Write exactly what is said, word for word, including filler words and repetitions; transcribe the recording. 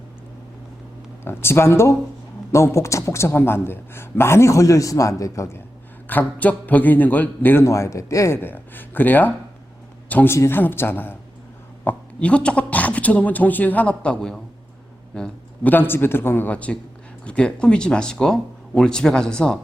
집안도 너무 복잡복잡하면 안 돼요. 많이 걸려 있으면 안 돼요, 벽에. 가급적 벽에 있는 걸 내려놓아야 돼요. 떼야 돼요. 그래야 정신이 사납지 않아요. 막 이것저것 다 붙여놓으면 정신이 사납다고요. 예, 무당집에 들어간 것 같이 그렇게 꾸미지 마시고 오늘 집에 가셔서.